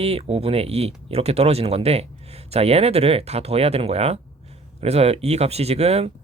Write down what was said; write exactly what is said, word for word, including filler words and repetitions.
오분의 이 이렇게 떨어지는 건데, 자, 얘네들을 다 더해야 되는 거야. 그래서 이 값이 지금.